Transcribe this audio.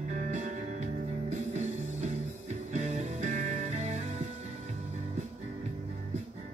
(no speech)